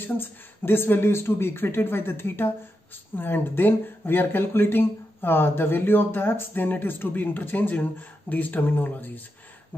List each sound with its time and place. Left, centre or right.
0.0 s speech: left